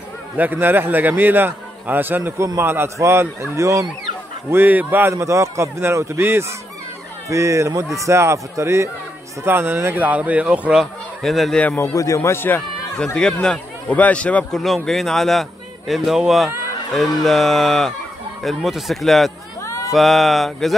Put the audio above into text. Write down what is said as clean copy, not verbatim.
لكنها رحلة جميلة علشان نكون مع الأطفال اليوم. وبعد ما توقف بنا الأتوبيس في لمدة ساعة في الطريق، استطعنا أن نجد عربية أخرى هنا اللي هي موجودة وماشية عشان تجيبنا، وباقي الشباب كلهم جايين على اللي هو الموتوسيكلات. فجزاكم.